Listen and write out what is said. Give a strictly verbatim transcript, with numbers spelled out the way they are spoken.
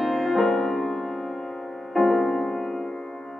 (no speech)